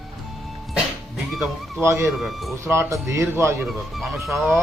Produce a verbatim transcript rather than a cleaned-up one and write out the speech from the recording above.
ಬಿಗಿತ ಮುಕ್ತವಾಗೇ ಇರಬೇಕು. ಉಸಿರಾಟ ದೀರ್ಘವಾಗಿರಬೇಕು. ಮನಶಾ.